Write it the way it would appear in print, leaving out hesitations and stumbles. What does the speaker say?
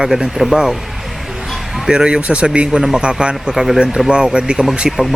Agad ng trabaho. Pero yung sasabihin ko na makakahanap ka kagad ng trabaho kahit di ka magsipag.